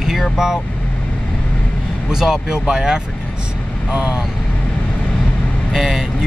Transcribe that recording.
Hear about was all built by Africans. And